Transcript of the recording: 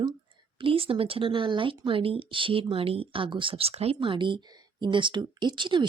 Please ನಮ್ಮ ಚಾನಲ್ನ like ಮಾಡಿ, ಶೇರ್ ಮಾಡಿ ಹಾಗೂ ಸಬ್ಸ್ಕ್ರೈಬ್ ಮಾಡಿ. ಇನ್ನಷ್ಟು ಹೆಚ್ಚಿನ.